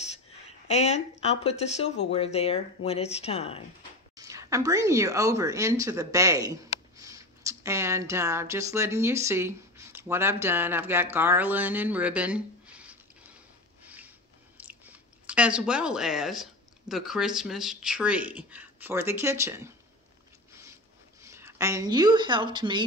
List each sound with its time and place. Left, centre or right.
0.7 s speech: left
4.2 s a woman's voice: centre
13.8 s a sound: centre
14.6 s chewing: centre
16.9 s speech: centre
21.2 s a woman's voice: centre